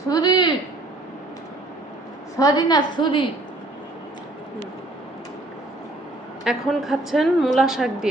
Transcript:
ছুরি, সরি না ছুরি। এখন খাচ্ছেন মূলা শাক দিয়ে।